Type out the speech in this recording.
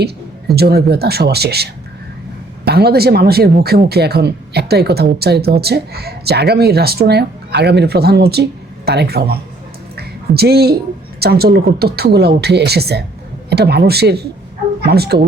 জনপ্রিয়তা সবার শীর্ষে। বাংলাদেশে মানুষের মুখে মুখে এখন একটাই কথা উচ্চারিত হচ্ছে যে আগামী রাষ্ট্রনায়ক, আগামীর প্রধানমন্ত্রী তারেক রহমান। যেই চাঞ্চল্যকর তথ্যগুলো উঠে এসেছে, এটা মানুষকে।